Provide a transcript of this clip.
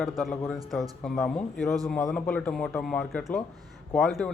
ధరల గురించి తెలుసుకుందాము. ఈరోజు మదనపల్లి టమోటా మార్కెట్లో క్వాలిటీ.